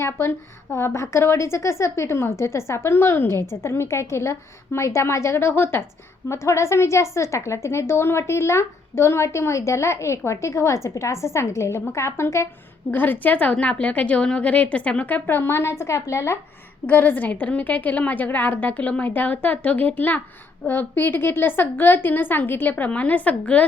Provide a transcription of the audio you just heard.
आपण भाकरवडीचं कसं पीठ मळतो तसं आपण मळून घ्यायचं. तर मी काय केलं, मैदा माझ्याकडं होताच, मग थोडासा मी जास्तच टाकला. तिने 2 वाटीला 2 वाटी मैद्याला 1 वाटी गव्हाचं पीठ असं सांगितलेलं. मग आपण काय घरच्याच आहोत ना, आपल्याला काय जेवण वगैरे येतच, त्यामुळे काय प्रमाणाचं काय आपल्याला गरज नाही. तर मी काय केलं, माझ्याकडे अर्धा किलो मैदा होता तो घेतला, पीठ घेतलं, सगळं तिनं सांगितल्याप्रमाणे सगळं.